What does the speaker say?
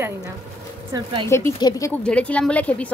জানি না, সারপ্রাইজ। খেপিকে খুব ঝেড়েছিলাম বলে খেপি।